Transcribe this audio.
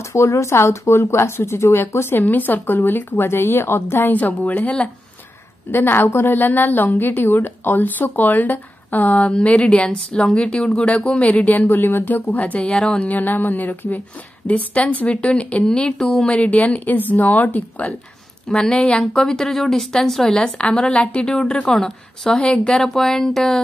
ପୋଲରୁ south ପୋଲକୁ ଆସୁଛି ଯୋଉ, ୟାକୁ ସେମି ସର୍କଲ ବୋଲି କୁହାଯାଏ। ଇଏ ଅଧା ହିଁ ସବୁବେଳେ ହେଲା। ଦେନ୍ ଆଉ କଣ ରହିଲା ନା longitude also called meridians. Longitude ଗୁଡାକୁ ମେରିଡିଆନ ବୋଲି ମଧ୍ୟ କୁହାଯାଏ। ୟାର ଅନ୍ୟ ନାଁ ମନେ ରଖିବେ। Distance between any two meridian is not equal. ମାନେ ୟାଙ୍କ ଭିତରେ ଯୋଉ ଡିଷ୍ଟାନ୍ସ ରହିଲା, ଆମର ଲାଟିଟ୍ୟୁଡରେ କଣ 111 ପଏଣ୍ଟ।